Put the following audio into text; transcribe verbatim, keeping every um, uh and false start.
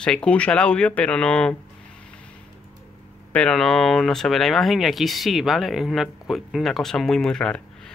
Se escucha el audio, pero no... Pero no, no se ve la imagen. Y aquí sí, ¿vale? Es una, una cosa muy, muy rara.